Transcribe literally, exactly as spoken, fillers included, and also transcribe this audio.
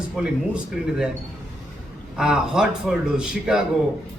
ಮೂರು ಸ್ಕ್ರೀನ್ ಇದೆ. ಹಾರ್ಟ್ಫರ್ಡು, ಶಿಕಾಗೋ.